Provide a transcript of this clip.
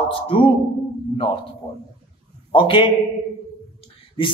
To north pole. Okay. The